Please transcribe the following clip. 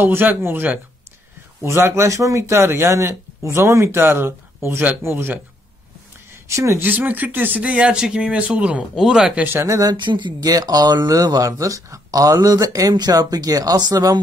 Olacak mı? Olacak. Uzaklaşma miktarı yani uzama miktarı olacak mı? Olacak. Şimdi cismin kütlesi de yer çekimi ivmesi olur mu? Olur arkadaşlar. Neden? Çünkü G ağırlığı vardır. Ağırlığı da M çarpı G. Aslında ben